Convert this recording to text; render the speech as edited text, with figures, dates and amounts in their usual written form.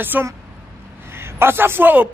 Som ɔsɔfoɔ.